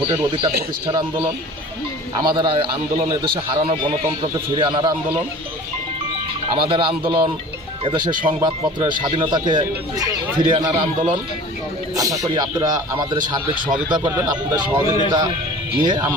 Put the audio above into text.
ভোটের অধিকার প্রতিষ্ঠার আন্দোলন, আমাদের আন্দোলন এদেশে হারানো গণতন্ত্রকে ফিরিয়ে আনার আন্দোলন, আমাদের আন্দোলন এদেশের সংবাদপত্রের স্বাধীনতাকে ফিরিয়ে আনার আন্দোলন। আশা করি আপনারা আমাদের সার্বিক সহযোগিতা করবেন। আপনাদের সহযোগিতা নিয়ে আমরা।